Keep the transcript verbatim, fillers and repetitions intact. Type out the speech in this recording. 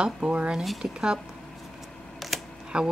Or an empty cup. However.